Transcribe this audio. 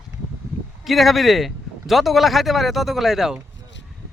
কি দেখাবি রে? যতগুলা খাইতে পারে ততগুলাই দাও।